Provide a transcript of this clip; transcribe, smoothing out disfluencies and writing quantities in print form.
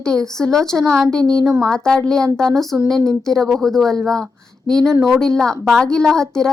Sulochana aunty ನೀನು ಮಾತಾಡ್ಲಿ ಅಂತಾನೂ ಸುಮ್ಮನೆ ನಿಂತಿರಬಹುದು ಅಲ್ವಾ? ನೀನು ನೋಡಿಲ್ಲ, ಬಾಗಿಲ ಹತ್ತಿರ.